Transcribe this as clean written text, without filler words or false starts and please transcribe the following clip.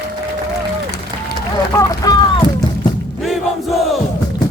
이범수! 이범수!